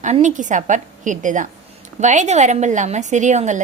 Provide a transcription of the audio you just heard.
அன்னைக்கு சாப்பாடு ஹிட்டு தான். வயது வரம்பு இல்லாமல் சிறியவங்கள்ல.